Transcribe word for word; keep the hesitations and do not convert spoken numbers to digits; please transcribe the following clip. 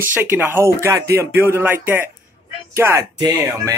Shaking the whole goddamn building like that. God damn, man.